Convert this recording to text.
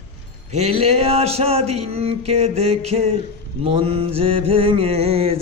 ফেলে আসা দিনকে দেখে মন যে ভেঙে।